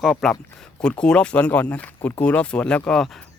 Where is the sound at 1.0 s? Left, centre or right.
Centre.